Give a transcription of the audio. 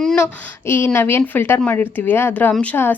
ಈ ನಾವೇನು ಫಿಲ್ಟರ್ ಮಾಡಿರ್ತೀವಿ ಅದರ ಅಂಶ.